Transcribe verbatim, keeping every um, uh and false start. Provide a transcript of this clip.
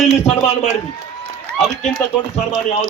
ಇಲ್ಲಿ ಸನ್ಮಾನ ಮಾಡಿದ್ವಿ. ಅದಕ್ಕಿಂತ ದೊಡ್ಡ ಸನ್ಮಾನ ಯಾವ್ದು?